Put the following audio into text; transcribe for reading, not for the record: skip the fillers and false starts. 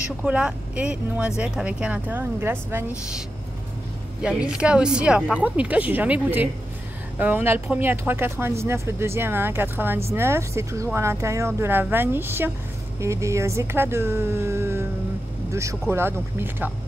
Chocolat et noisette avec à l'intérieur une glace vanille. Il y a Milka aussi. Alors par contre, Milka, j'ai jamais goûté. On a le premier à 3,99 €, le deuxième à 1,99 €. C'est toujours à l'intérieur de la vanille et des éclats de chocolat, donc Milka.